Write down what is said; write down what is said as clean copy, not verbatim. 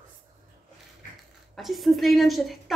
عرفتي السلسلة الا مشات حتى.